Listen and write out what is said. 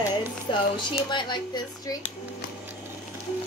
So she might like this drink.